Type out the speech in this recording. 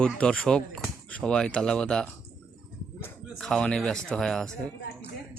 দর্শক সবাই তালাবাদা খাওয়া নিয়ে ব্যস্ত হয়ে আছে।